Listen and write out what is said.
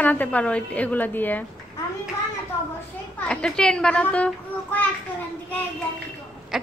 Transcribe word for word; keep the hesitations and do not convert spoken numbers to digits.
বানাতে পারো এগুলা দিয়ে? আমি বানাতে অবশ্যই পারি। একটা ট্রেন বানাতো। কয়েকটা থেকে।